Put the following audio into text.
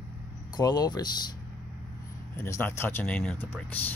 coilovers, and it's not touching any of the bricks.